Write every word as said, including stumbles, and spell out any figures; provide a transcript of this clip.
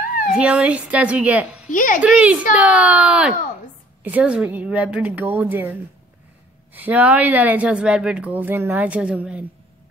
See how many stars we get. You got three stars! It chose Redbird Golden. Sorry that I chose Redbird Golden, not I chose red.